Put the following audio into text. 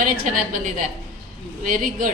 ಚೆನ್ನಾಗಿ ಬಂದಿದೆ, very good.